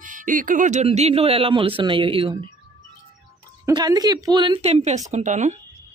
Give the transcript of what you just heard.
ఇక్కడ కూడా చూడండి, దీంట్లో కూడా ఎలా మొలుస్తున్నాయో ఇదిగోండి. ఇంకా అందుకే ఈ పూలని తెంపేసుకుంటాను.